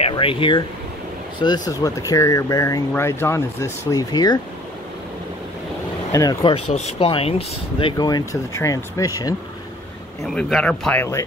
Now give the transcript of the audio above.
Yeah, right here. So this is what the carrier bearing rides on, is this sleeve here. And then of course those splines, they go into the transmission. And we've got our pilot.